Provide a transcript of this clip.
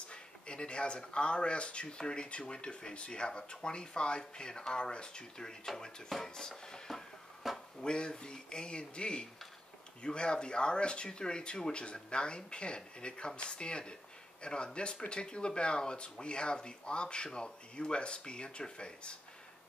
And it has an RS-232 interface. So you have a 25-pin RS-232 interface. With the A&D, you have the RS-232, which is a 9-pin, and it comes standard. And on this particular balance, we have the optional USB interface.